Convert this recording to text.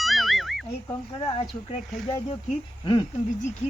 અહીં કામ કરો, આ છોકરા ખાઈ જાય દો ખીર. બીજી ખીર.